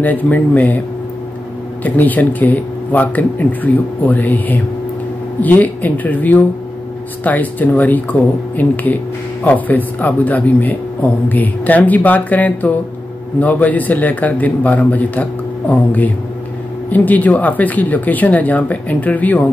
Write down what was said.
Management में technician के walk in interview हो रहे हैं। ये इंटरव्यू 27 जनवरी को इनके ऑफिस अबू धाबी में होंगे। टाइम की बात करें तो 9 बजे से लेकर दिन 12 बजे तक होंगे। इनकी जो ऑफिस की लोकेशन है जहां पे इंटरव्यू।